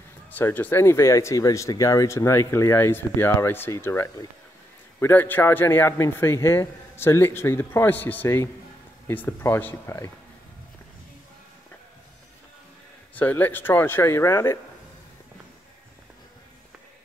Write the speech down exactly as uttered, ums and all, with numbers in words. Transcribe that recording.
So just any V A T registered garage, and they can liaise with the R A C directly. We don't charge any admin fee here, so literally the price you see is the price you pay. So let's try and show you around it.